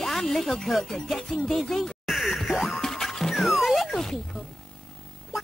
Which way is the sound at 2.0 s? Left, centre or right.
Centre.